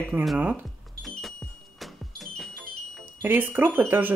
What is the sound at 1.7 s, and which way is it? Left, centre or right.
Music, centre.